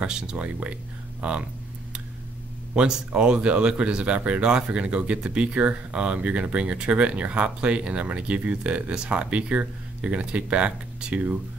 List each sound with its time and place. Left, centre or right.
0.0 s speech: centre
0.4 s speech: right
2.7 s speech: right
8.9 s speech: right